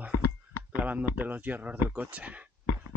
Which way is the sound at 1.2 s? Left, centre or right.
Right.